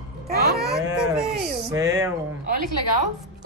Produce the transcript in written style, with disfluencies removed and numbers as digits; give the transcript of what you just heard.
Caraca, velho. Céu. Olha que legal.